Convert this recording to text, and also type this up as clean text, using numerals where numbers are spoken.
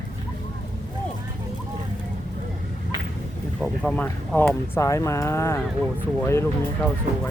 นิคมเข้ามาอ้อมซ้ายมา โอ้สวยลูกนี้เข้าสวย